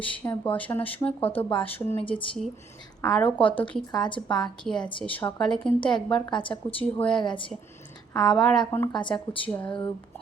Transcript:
বসানোর সময় কত বাসন মেজেছি, আরও কত কী কাজ বাকি আছে। সকালে কিন্তু একবার কাচাকুচি হয়ে গেছে, আবার এখন কাচাকুচি হয়।